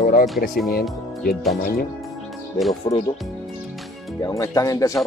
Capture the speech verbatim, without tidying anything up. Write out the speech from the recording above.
Logrado el crecimiento y el tamaño de los frutos que aún están en desarrollo.